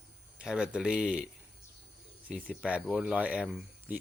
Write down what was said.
ใช้แบตเตอรี่ 48 โวลต์ 100 แอมป์